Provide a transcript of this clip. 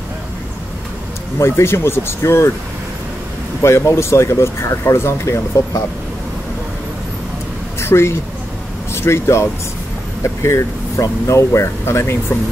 My vision was obscured by a motorcycle that was parked horizontally on the footpath. Three street dogs appeared from nowhere, and I mean from